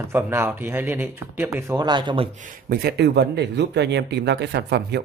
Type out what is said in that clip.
Sản phẩm nào thì hãy liên hệ trực tiếp đến số hotline cho mình. Mình sẽ tư vấn để giúp cho anh em tìm ra cái sản phẩm hiệu.